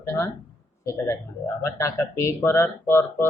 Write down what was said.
হয় সেটা দেখানো যাবে। আবার টাকা পে করার পর পর।